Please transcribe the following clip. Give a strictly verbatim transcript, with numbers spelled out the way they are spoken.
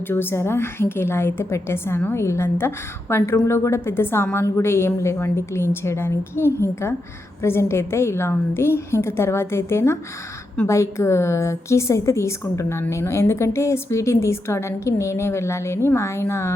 చూసారా, ఇంక ఇలా అయితే పెట్టేశాను ఇల్లంతా. వంట రూమ్లో కూడా పెద్ద సామాన్లు కూడా ఏం లేవండి క్లీన్ చేయడానికి. ఇంకా ప్రజెంట్ అయితే ఇలా ఉంది. ఇంకా తర్వాత అయితేనా బైక్ కీస్ అయితే తీసుకుంటున్నాను నేను, ఎందుకంటే స్వీటీని తీసుకురావడానికి నేనే వెళ్ళాలి అని మా ఆయన.